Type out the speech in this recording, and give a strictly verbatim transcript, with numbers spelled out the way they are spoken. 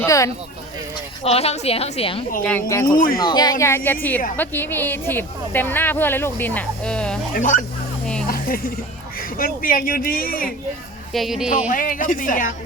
เกิน อ๋อทำเสียงทำเสียง แกล้งแกล้งคนข้างนอก อย่าอย่าอย่าถีบ เมื่อกี้มีถีบเต็มหน้าเพื่อนเลยลูกดินอ่ะ เออ ไอ้มอน เอง มันเปียกอยู่ดี อย่าอยู่ดี ของเองก็เปียก